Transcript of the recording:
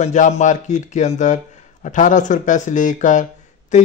Punjab market के अंदर 1800 रुपये से लेकर।